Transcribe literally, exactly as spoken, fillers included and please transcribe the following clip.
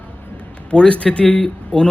পরিস্থিতি।